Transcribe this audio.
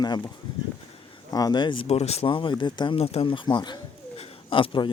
Небо. А десь з Борислава йде темна-темна хмара. А справді.